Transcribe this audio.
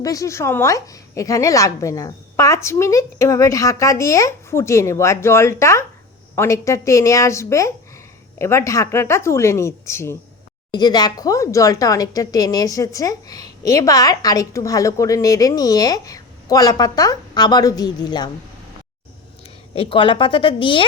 বেশি সময় এখানে লাগবে না। 5 মিনিট এভাবে ঢাকা দিয়ে ফুটিয়ে নেব, আর জলটা অনেকটা টেনে আসবে। এবার ঢাকনাটা তুলে নিচ্ছি। এই যে দেখো জলটা অনেকটা টেনে এসেছে। এবার আর একটু ভালো করে নেড়ে নিয়ে কলা পাতা আবারও দিয়ে দিলাম। এই কলা পাতাটা দিয়ে।